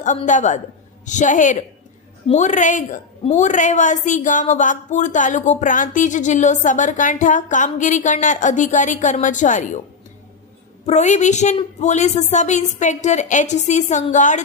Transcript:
અમદાવાદ શહેર. મૂળ રહેવાસી ગામ વાઘપુર, તાલુકો પ્રાંતિજ, જિલ્લો સાબરકાંઠા. કામગીરી કરનાર અધિકારી કર્મચારીઓ: Prohibition police sub inspector HC Sangad.